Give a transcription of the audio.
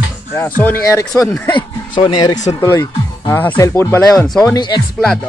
Yan, Sony Ericsson. Sony Ericsson tuloy. Cellphone pala yun. Sony X-Plad.